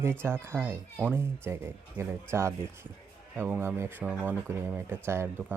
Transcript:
চা খায়, অনেক জায়গায় গেলে চা দেখি এবং আমি একসময় মনে করি আমি একটা চায়ের দোকান।